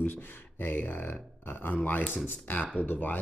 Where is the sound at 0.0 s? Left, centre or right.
Left.